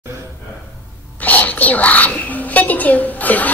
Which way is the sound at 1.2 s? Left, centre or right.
Left.